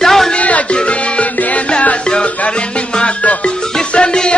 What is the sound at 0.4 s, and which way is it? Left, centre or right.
Music, left.